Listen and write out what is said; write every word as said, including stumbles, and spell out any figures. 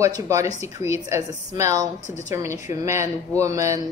What your body secretes as a smell to determine if you're man, woman.